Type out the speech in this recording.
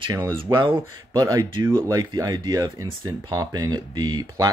Channel as well, but I do like the idea of instant popping the